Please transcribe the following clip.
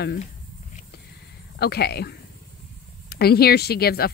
Okay. And here she gives a